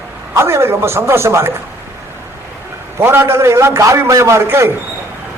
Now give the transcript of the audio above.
அது எனக்கு ரொம்ப சந்தோஷமா இருக்கு. போராட்டத்தில் எல்லாம் காவிமயமா இருக்கு.